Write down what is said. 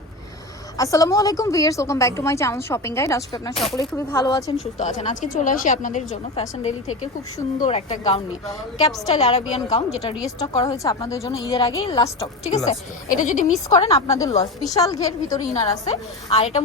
আসসালামু আলাইকুম viewers, welcome back to my channel Shopping Guide. আজকে আপনারা সকলেই খুবই ভালো আছেন, সুস্থ আছেন। আজকে চলে আসি আপনাদের জন্য ফ্যাশন ডেলি থেকে খুব সুন্দর একটা গাউন নিয়ে, cap style Arabian gown, যেটা রিস্টক করা হয়েছে আপনাদের জন্য ঈদের আগে লাস্ট স্টক, ঠিক আছে? এটা যদি মিস করেন আপনাদের লস। বিশাল ঘের, ভিতরে ইনার আছে। আর এটা।